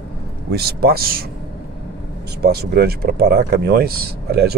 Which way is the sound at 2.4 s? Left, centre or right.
Right.